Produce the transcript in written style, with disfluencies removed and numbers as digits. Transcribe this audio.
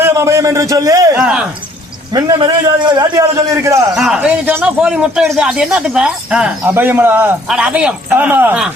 அபயம் என்று சொல்லி முன்ன மிருக ஜாதிகளை வேட்டையாட சொல்லி இருக்கிறார். அப்படின்னு சொன்னா கோழி முட்டை எடுத்து அது என்ன இப்ப? அபயமடா. அட அபயம். ஆமா.